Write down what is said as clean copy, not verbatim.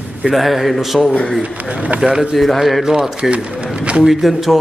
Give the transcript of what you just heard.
Ilaahay hayna soo ururiyo cadaaladda, Ilaahay haynoo adkeeyo kuwii dantooda.